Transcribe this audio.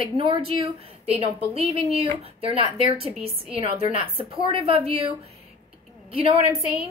Ignored you. They don't believe in you. They're not there to be, you know, they're not supportive of you. You know what I'm saying?